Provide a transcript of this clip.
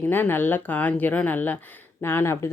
நல்லா காஞ்சிரும் நல்லா. நான் அப்படி.